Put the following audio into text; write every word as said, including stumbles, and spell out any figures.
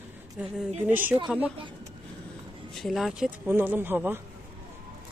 Ee, güneş yok ama felaket bunalım hava.